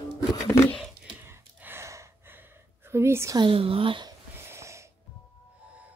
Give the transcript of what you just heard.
For me, it's kind of a lot.